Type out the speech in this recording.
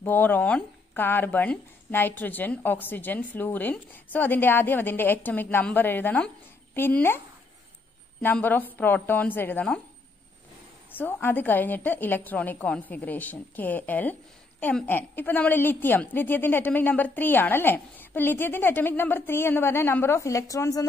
Boron, carbon, nitrogen, oxygen, fluorine. So അതിന്റെ ആദ്യം അതിന്റെ അറ്റോമിക് നമ്പർ എഴുതണം, പിന്നെ number of protons എഴുതണം. സോ അത് കഴിഞ്ഞിട്ട് electronic configuration K L M N. ഇപ്പൊ നമ്മൾ ലിത്തിയത്തിന്റെ അറ്റോമിക് നമ്പർ 3 ആണല്ലേ. അപ്പൊ ലിത്തിയത്തിന്റെ അറ്റോമിക് നമ്പർ 3 എന്ന് പറഞ്ഞാൽ number of electrons എന്ന്